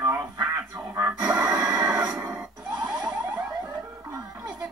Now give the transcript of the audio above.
Oh, that's over. Mr.